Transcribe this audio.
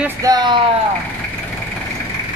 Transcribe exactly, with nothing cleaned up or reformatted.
Use the.